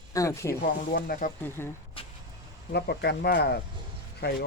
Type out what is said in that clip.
โอเค สีทองล้วนนะครับ อือฮะ รับประกันว่าไข่